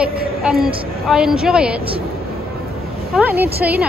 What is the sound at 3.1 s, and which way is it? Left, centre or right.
Speech, centre.